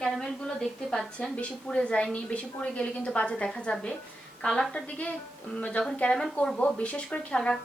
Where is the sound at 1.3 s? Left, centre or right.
Left.